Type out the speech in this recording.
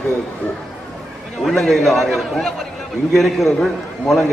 உள்ளங்கையில் ஆணி இருக்கும், இங்க இருக்கிறது முழங்கை.